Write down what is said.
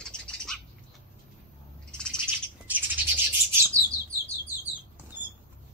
(no speech)